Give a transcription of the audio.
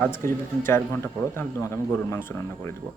আজকে যদি তুমি 4 ঘন্টা পড়ো তাহলে তোমাকে আমি গরুর মাংস রান্না করে দেবো।